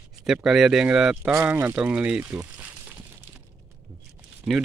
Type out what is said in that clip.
Setiap kali ada yang datang atau ngeli itu. Ini.